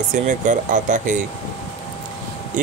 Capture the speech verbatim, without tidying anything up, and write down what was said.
में घर आता है।